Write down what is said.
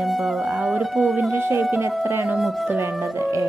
ഇപ്പോൾ ആ ഒരു പൂവിന്റെ ഷേപ്പിന് എത്രയാണോ മുത്ത് വേണ്ടത്.